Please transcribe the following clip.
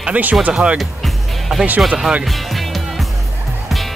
I think she wants a hug. I think she wants a hug.